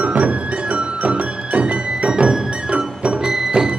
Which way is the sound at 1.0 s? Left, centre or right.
Right.